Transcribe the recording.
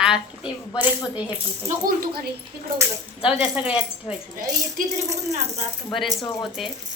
किती बरेच होते हे पण पैसे. नको तू खाली इकडं उलट. जाऊ द्या, सगळे याच ठेवायचे. ती तरी बघून ना अगोदर आता. बरेच होते.